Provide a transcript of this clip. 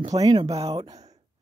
Complain about.